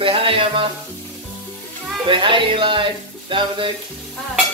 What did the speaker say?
Say hi, Emma. Say hi, Eli. Dominic. Hi.